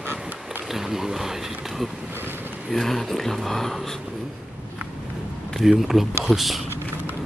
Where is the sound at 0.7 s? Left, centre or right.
Centre.